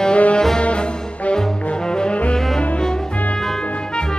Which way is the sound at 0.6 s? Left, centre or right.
Left.